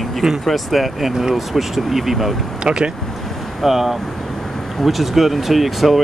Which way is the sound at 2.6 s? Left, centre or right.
Right.